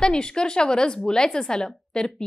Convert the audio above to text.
आता निष्कर्षावरच बोलायचं झालं तर.